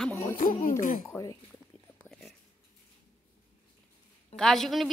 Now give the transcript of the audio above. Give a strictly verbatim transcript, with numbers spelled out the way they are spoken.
I'm always gonna be the recorder. You're gonna be the player. Guys, you're gonna be.